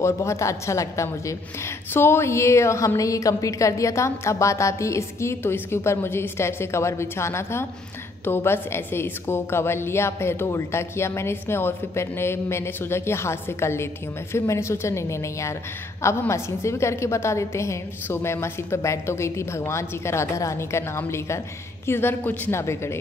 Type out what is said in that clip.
और बहुत अच्छा लगता मुझे। सो ये हमने ये कंप्लीट कर दिया था। अब बात आती है इसकी, तो इसके ऊपर मुझे इस टाइप से कवर बिछाना था, तो बस ऐसे इसको कवर लिया, पहले तो उल्टा किया मैंने इसमें, और फिर पहले मैंने सोचा कि हाथ से कर लेती हूँ मैं, फिर मैंने सोचा नहीं नहीं नहीं यार, अब हम मशीन से भी करके बता देते हैं। सो मैं मशीन पर बैठ तो गई थी भगवान जी का, राधा रानी का नाम लेकर कि इस बार कुछ ना बिगड़े।